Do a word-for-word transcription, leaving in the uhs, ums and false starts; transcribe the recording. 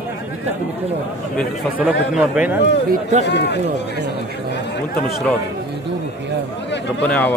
بيتاخدوا ب اتنين وأربعين. بيفصلوك ب اتنين وأربعين ألف؟ بيتاخدوا ب اتنين وأربعين، أنا مش راضي. وانت مش راضي. بيدوروا فيها. ربنا يعوض.